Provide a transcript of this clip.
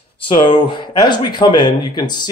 So as we come in, you can see